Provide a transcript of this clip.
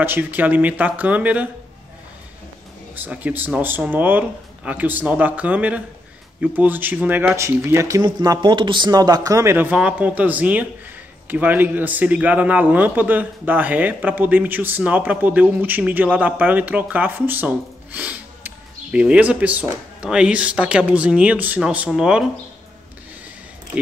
Negativo que alimenta a câmera. Aqui do sinal sonoro, aqui o sinal da câmera e o positivo negativo. E aqui na ponta do sinal da câmera vai uma pontazinha que vai ser ligada na lâmpada da ré para poder emitir o sinal, para poder o multimídia lá da Pioneer trocar a função. Beleza, pessoal? Então é isso, tá aqui a buzininha do sinal sonoro.